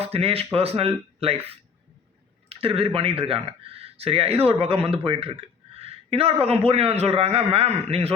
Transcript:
Dinesh personal life. திருப்பி திருப்பி பண்ணிகிட்டு இருக்காங்க. சரியா? இது ஒரு பக்கம் வந்து போயிட்டுருக்கு. இன்னொரு பக்கம் பூர்ணிமான்னு சொல்கிறாங்க, மேம் நீங்கள்.